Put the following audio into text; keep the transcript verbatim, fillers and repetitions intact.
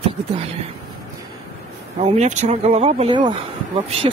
Так далее. А у меня вчера голова болела вообще.